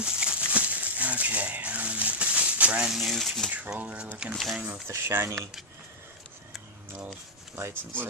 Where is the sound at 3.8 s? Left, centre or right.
Right.